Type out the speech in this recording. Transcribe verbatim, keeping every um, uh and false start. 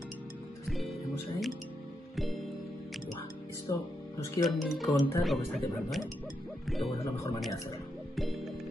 Entonces, lo tenemos ahí. Buah, esto no os quiero ni contar lo que está quemando, ¿eh? Pero bueno, es la mejor manera de hacerlo.